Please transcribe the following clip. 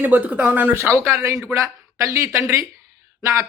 బతుకుతా ఉన్నాను. షావుకారు కూడా తల్లి తండ్రి నా.